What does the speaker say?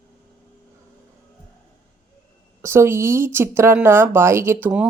So ಈ ಚಿತ್ರಾನ್ನ ಬಾಯಿಗೆ ತುಂಬ.